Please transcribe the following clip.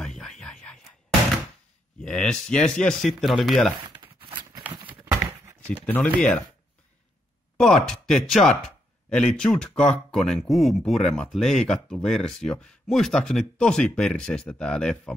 Ai, ai, ai, ai. Yes, sitten oli vielä. Sitten oli vielä. Bud the Jud, eli Jud 2, Kuun puremat, leikattu versio. Muistaakseni tosi perseistä tää leffa.